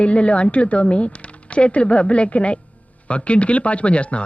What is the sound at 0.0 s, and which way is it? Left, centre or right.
Speech, left.